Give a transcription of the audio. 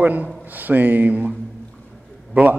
Seem blunt.